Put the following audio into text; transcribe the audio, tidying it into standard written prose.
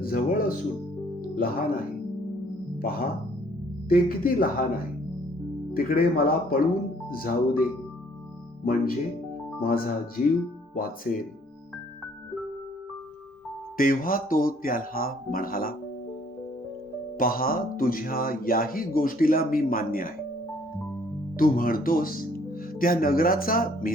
जवळ असून लहान आहे. पहा, ते किती लहान आहे. तिकडे मला पळून जाऊ दे, म्हणजे माझा जीव वाचेल. तेव्हा तो त्याला म्हणाला, पहा, तुझ्या याही गोष्टीला मी मान्य आहे. तू म्हणतोस त्या नगराचा मी.